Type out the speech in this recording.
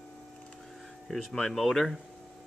Here's my motor.